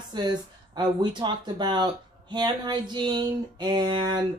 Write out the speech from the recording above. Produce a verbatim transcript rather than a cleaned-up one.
Uh, we talked about hand hygiene and